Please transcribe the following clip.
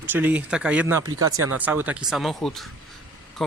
Czyli taka jedna aplikacja na cały taki samochód.